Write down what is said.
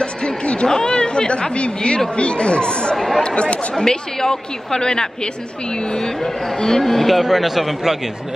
That's 10K, John. Oh, that's that's beautiful. VVS. Make sure you all keep following that Piercings for You. You got to burn yourself in plugins.